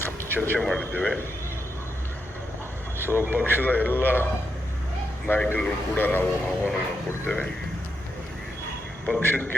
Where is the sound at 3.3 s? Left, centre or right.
Left.